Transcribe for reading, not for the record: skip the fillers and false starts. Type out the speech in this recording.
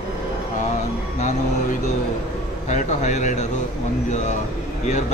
ನಾನು ಇದು ಟೊಯೋಟಾ ಹೈರೈಡರು ಒಂದು ಇಯರ್.